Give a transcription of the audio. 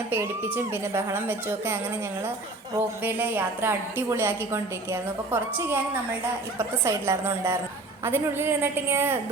പേടിപ്പിച്ചും പിന്നെ ബഹളം വെച്ചുമൊക്കെ അങ്ങനെ ഞങ്ങൾ റോപ്പ് വേയിലെ യാത്ര അടിപൊളിയാക്കിക്കൊണ്ടിരിക്കുകയായിരുന്നു. അപ്പോൾ കുറച്ച് ഗ്യാങ് നമ്മളുടെ ഇപ്പുറത്തെ സൈഡിലായിരുന്നു ഉണ്ടായിരുന്നത്. അതിനുള്ളിൽ നിന്നിട്ടിങ്ങനെ.